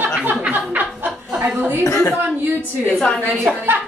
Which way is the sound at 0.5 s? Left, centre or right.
Right.